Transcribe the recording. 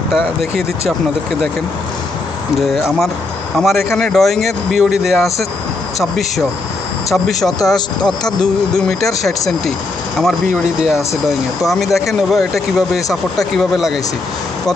দেখিয়ে দিচ্ছি আপনাদেরকে। দেখেন যে আমার এখানে ড্রয়িংয়ের বিওডি দেওয়া আছে 2600, অর্থাৎ 2 মিটার 60 সেন্টি আমার বিওডি দেওয়া আছে ড্রয়িংয়ে। তো আমি দেখেন এবার এটা কীভাবে সাপোর্টটা কীভাবে লাগাইছি।